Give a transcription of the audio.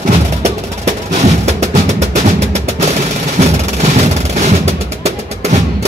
(no speech)